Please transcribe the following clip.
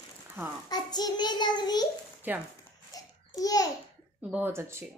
हाँ। अच्छी नहीं लग रही क्या ये? बहुत अच्छी।